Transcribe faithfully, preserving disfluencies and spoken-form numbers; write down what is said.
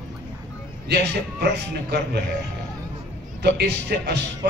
जैसे प्रश्न कर रहे हैं तो इससे स्पष्ट।